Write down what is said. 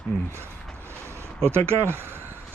Отака.